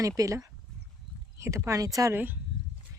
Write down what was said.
पाणी पेलं, इथं पाणी चालू आहे.